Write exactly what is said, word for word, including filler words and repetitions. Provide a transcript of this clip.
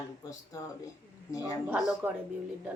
আলু পোস্ত হবে, নিরামিষ। ভালো করে বিউলির ডাল।